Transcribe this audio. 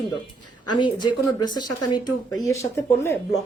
সুন্দর। আমি যে কোনো ড্রেসের সাথে আমি একটু ইয়ের সাথে পরলে ব্লক।